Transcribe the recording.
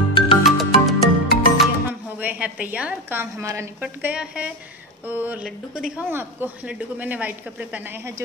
ये हम हो गए हैं तैयार, काम हमारा निपट गया है। और लड्डू को दिखाऊं आपको, लड्डू को मैंने वाइट कपड़े पहनाए हैं जो।